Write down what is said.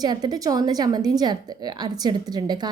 ചേർത്തിട്ട് ചുവന്ന ചമ്മന്തിയും ചേർത്ത് അരച്ചെടുത്തിട്ടുണ്ട്.